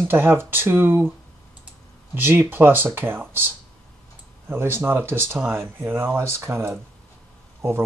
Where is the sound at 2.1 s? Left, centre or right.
Right.